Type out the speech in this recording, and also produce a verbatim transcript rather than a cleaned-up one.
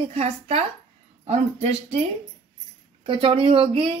खास्ता और टेस्टी कचौड़ी होगी।